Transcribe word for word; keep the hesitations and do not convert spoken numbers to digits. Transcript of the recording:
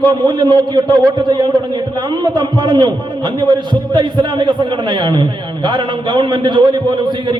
മൂല്യം നോക്കിയിട്ടോ വോട്ട് ചെയ്യാൻ തുടങ്ങിയിട്ടില്ല. അന്ന് താൻ പറഞ്ഞു, അന്ന് ഒരു ശുദ്ധ ഇസ്ലാമിക സംഘടനയാണ്. കാരണം ഗവൺമെന്റ് ജോലി പോലും സ്വീകരിക്കും.